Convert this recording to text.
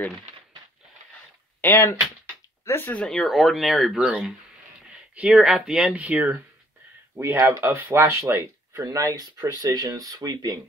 And this isn't your ordinary broom. Here at the end here, we have a flashlight for nice precision sweeping.